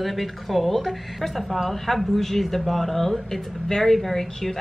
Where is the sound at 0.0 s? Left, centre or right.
Centre.